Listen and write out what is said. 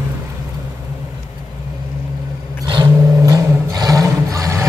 (no speech)